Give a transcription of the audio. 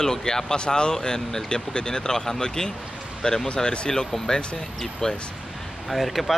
Lo que ha pasado en el tiempo que tiene trabajando aquí. Esperemos a ver si lo convence y pues a ver qué pasa.